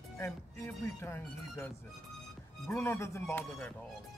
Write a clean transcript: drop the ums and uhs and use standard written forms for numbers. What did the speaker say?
And every time he does it, Bruno doesn't bother at all.